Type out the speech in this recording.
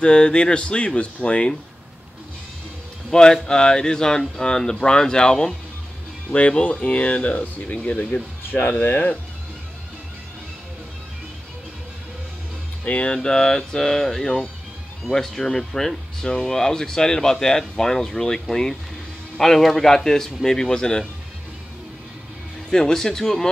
The inner sleeve was plain, but it is on the Bronze Album label, and let's see if we can get a good shot of that. And it's a, you know, West German print, so I was excited about that. The vinyl's really clean. I don't know, whoever got this maybe didn't listen to it much.